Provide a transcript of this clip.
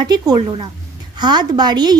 করলো না। হাত বাড়িয়ে।